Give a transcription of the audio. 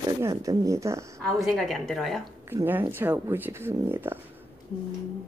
생각이 안 듭니다. 아무 생각이 안 들어요? 그냥 자고 싶습니다.